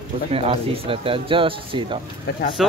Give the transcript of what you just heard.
उसमें आशीष रहता है, जस्ट सीधा।